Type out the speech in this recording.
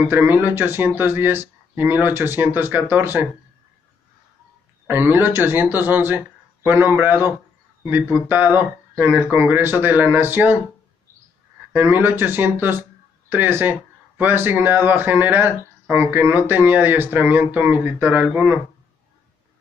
Entre 1810 y 1814. En 1811 fue nombrado diputado en el Congreso de la Nación. En 1813 fue asignado a general, aunque no tenía adiestramiento militar alguno.